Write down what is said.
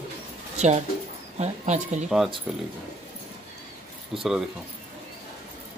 4, 5 कली। 5 कली का। दूसरा दिखाओ।